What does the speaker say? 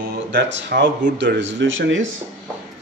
That's how good the resolution is.